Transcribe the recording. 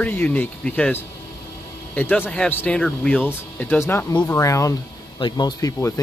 Pretty unique because it doesn't have standard wheels. It does not move around like most people would think.